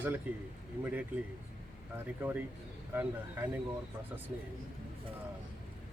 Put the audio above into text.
ప్రజలకి immediately recovery and handing over ప్రాసెస్ని.